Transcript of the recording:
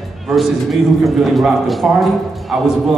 Versus me who can really rock the party, I was willing.